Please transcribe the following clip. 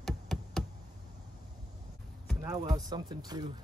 So now we'll have something to